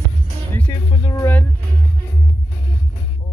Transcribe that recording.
Do you see it for the rent?